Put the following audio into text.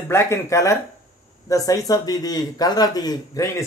Black in color. The size of the color of the grain is